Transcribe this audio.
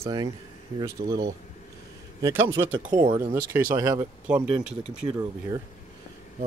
Thing. Here's the little, and it comes with the cord. In this case, I have it plumbed into the computer over here.